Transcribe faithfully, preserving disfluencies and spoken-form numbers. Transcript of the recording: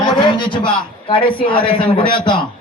முடிஞ்சிச்சுப்பா. கடைசி ஒரே ஆர்எஸ்என் குடியாத்தம்.